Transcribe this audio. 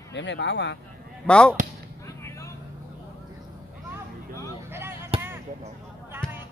Điểm này báo à? Báo.